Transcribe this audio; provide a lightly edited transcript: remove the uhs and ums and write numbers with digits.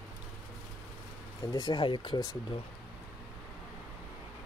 And this is how you close the door.